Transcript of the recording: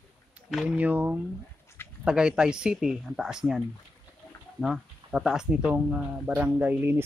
Yun yung Tagaytay City, ang taas niyan, no? Tataas nitong Barangay Linis.